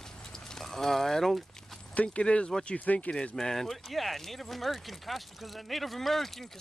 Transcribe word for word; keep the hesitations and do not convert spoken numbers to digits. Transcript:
Uh, I don't think it is what you think it is, man. What, yeah, Native American costume, because a Native American.